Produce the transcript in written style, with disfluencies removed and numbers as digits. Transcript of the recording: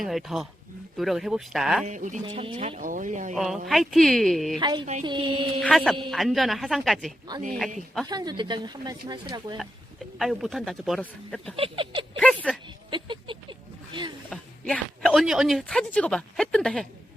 더 노력을 해봅시다. 네, 우린 참 잘 어울려요. 화이팅! 화이팅! 하산, 안전한 하산까지. 아니, 화이팅. 어? 현주 대장님 한 말씀 하시라고요. 아유, 못한다. 저 멀었어. 됐다. 패스! 야, 언니, 사진 찍어봐. 해 뜬다, 해.